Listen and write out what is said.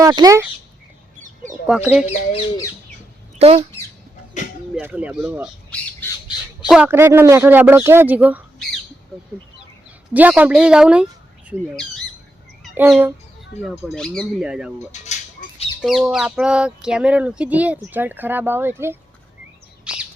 એટલે કોકરેટ તો. બેઠો લેબડો. કોકરેટ નો મેઠો લેબડો કે જીગો જ્યાં કોમ્પ્લેટ જાવું નહીં. શું લેવા? એમ. શું લેવા પડે? એમને શું લેવા જવું? તો આપણે કેમેરો મૂકી દઈએ, રિઝલ્ટ ખરાબ આવે એટલે.